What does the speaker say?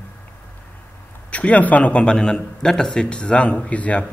Chukulia mfano kwamba nina dataset zangu hizi hapa.